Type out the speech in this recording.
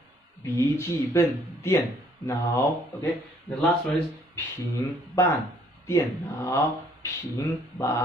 笔记本电脑. Okay, the last one is 平板电脑，平板。